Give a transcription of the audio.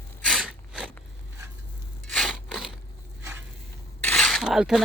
Altına.